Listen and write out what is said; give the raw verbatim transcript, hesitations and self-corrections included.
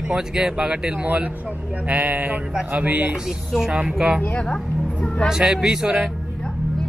पहुंच गए बागाटेल mall and अभी शाम का छः बीस हो रहा है।